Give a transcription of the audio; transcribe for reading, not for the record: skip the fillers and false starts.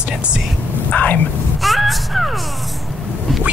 Consistency. We